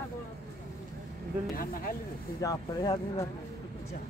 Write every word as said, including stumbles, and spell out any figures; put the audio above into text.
जाफर आदमी।